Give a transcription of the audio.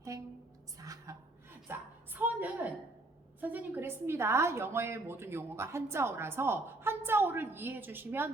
행사. 자, 선은 선생님 그랬습니다. 영어의 모든 용어가 한자어라서 한자어를 이해해 주시면.